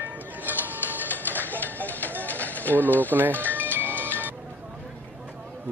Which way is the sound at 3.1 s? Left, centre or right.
Right.